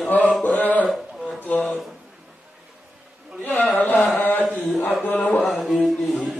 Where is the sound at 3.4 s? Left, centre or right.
Left.